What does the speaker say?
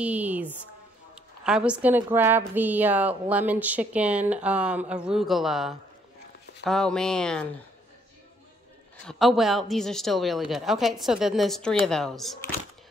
I was going to grab the lemon chicken arugula. Oh, man. Oh, well, these are still really good. Okay, so then there's three of those.